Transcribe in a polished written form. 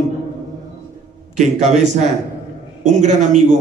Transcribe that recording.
Que encabeza un gran amigo.